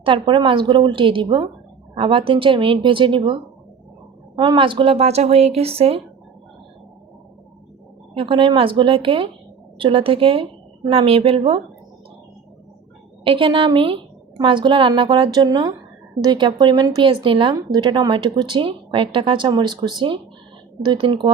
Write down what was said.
তারপরে মাছগুলো উল্টিয়ে দিব, আবার 3-4 মিনিট ভেজে নিব। আমার মাছগুলো ভাজা হয়ে গেছে। এখন আমি মাছগুলোকে চুলা থেকে নামিয়ে ফেলবো। এখানে আমি মাছগুলো রান্না করার জন্য 2 কাপ পরিমাণ পেঁয়াজ নিলাম, 2টা টমেটো কুচি, কয়েকটা কাঁচামরিচ কুচি, 2-3 কোয়া।